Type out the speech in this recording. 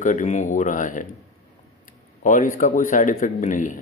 Remove हो रहा है और इसका कोई साइड इफ़ेक्ट भी नहीं है।